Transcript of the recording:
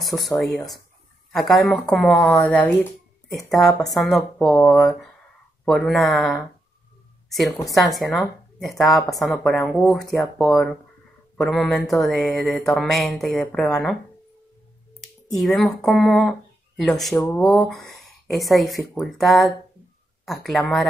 Sus oídos. Acá vemos cómo David estaba pasando por una circunstancia, ¿no? Estaba pasando por angustia, por un momento de tormenta y de prueba, ¿no? Y vemos cómo lo llevó esa dificultad a clamar.